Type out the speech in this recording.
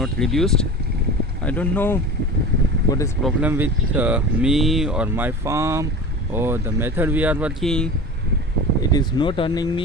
Not reduced. I don't know what is problem with me or my farm or the method we are working. It is not earning me.